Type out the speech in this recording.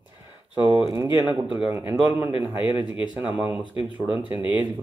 So இங்கே என்ன கொடுத்துருக்காங்க? Enrolment in higher education among Muslim students இந்த ஏஜ்.